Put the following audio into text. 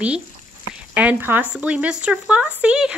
And possibly Mr. Flossie.